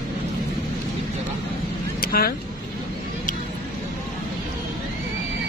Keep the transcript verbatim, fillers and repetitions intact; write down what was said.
Ha?